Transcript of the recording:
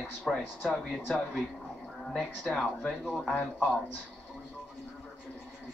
Express. Toby and Toby next out, Wendel and Alt.